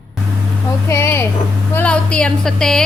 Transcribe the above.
โอเค เมื่อเราเตรียมสเต็ก